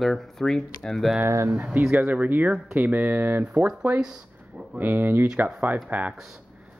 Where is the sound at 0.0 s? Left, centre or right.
Centre.